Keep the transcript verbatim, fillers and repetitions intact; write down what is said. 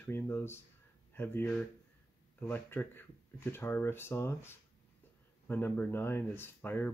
Between those heavier electric guitar riff songs. My number nine is Fire.